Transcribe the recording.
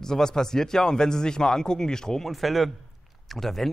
Sowas passiert ja. Und wenn Sie sich mal angucken, die Stromunfälle, oder wenn